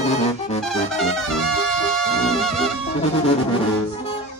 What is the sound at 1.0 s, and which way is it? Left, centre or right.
Music, centre.